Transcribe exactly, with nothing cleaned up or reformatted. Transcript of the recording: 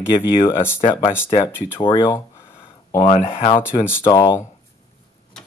Give you a step-by-step tutorial on how to install.